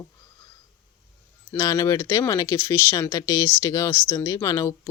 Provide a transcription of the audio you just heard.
నానబెడితే మనకి ఫిష్ అంత టేస్ట్గా వస్తుంది. మన ఉప్పు.